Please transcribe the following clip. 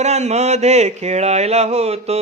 पोरांमध्ये खेळायला होतो.